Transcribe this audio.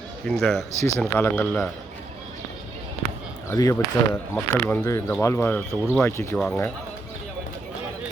இந்த சீசன் காலங்களில் அதிகபட்ச மக்கள் வந்து இந்த வாழ்வாதாரத்தை உருவாக்கிக்குவாங்க.